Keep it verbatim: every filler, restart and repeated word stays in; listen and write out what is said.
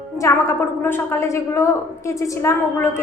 জামা কাপড়গুলো সকালে যেগুলো কেচেছিলাম ওগুলোকে।